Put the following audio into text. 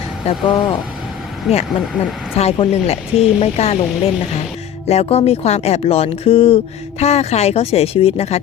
แล้วก็ เนี่ยมันชายคนหนึ่งแหละที่ไม่กล้าลงเล่นนะคะ แล้วก็มีความแอบหลอนคือถ้าใครเขาเสียชีวิตนะคะ